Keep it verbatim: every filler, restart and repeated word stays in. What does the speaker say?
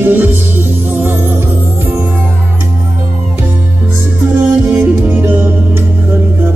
싶어. 사랑은 이런 건가.